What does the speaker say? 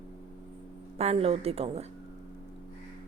பேனில் ஊற்றிக்கோங்க.